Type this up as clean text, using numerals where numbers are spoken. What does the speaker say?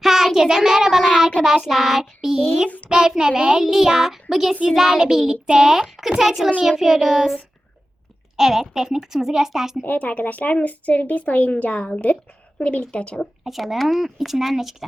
Herkese merhabalar arkadaşlar. Biz Defne ve Lia. Bugün sizlerle birlikte kutu açılımı yapıyoruz. Evet, Defne kutumuzu göstersin. Evet arkadaşlar, Mr. Beast oyuncağı aldık. Şimdi birlikte açalım. Açalım. İçinden ne çıkacak?